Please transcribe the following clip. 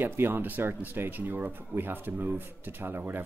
Get beyond a certain stage in Europe, we have to move to Tallaght or whatever.